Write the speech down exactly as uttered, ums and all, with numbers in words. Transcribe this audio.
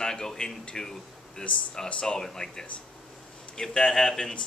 Not go into this uh, solvent like this. If that happens,